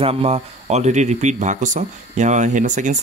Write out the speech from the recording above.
एक्जाममा already repeat भएको छ। यहाँ हेर्न सकिन्छ।